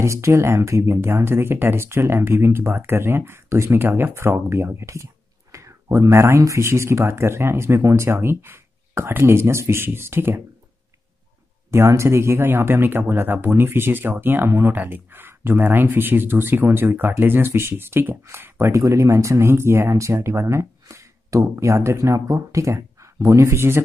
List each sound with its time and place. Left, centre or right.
0.0 s speech: right
11.7 s speech: right
18.7 s speech: right